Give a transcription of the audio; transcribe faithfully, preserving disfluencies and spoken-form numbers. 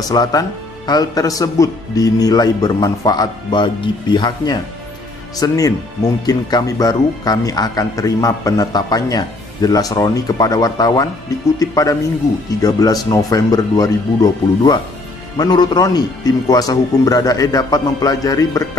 Selatan. Hal tersebut dinilai bermanfaat bagi pihaknya. Senin, mungkin kami baru kami akan terima penetapannya, jelas Roni kepada wartawan, dikutip pada Minggu tiga belas November dua ribu dua puluh dua. Menurut Roni, tim kuasa hukum Bharada E dapat mempelajari berkas.